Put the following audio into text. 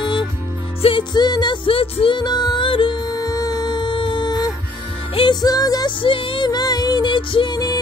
切な切なる忙しい毎日に。